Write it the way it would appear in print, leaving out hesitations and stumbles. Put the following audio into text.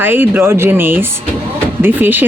Dehydrogenase deficiency.